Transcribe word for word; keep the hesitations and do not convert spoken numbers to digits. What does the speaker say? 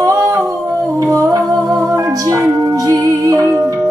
Oh, janji.